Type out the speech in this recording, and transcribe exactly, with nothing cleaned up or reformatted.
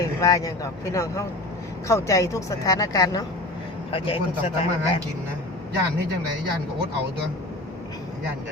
ว่าอย่างดอกพี่น้องเขาเข้าใจทุกสถานการณ์เนาะเข้าใจ คน ทุกต้องทำมาสถานการณ์ หากินนะย่านให้จังไดย่านก็อดเอาตัว ย่านก็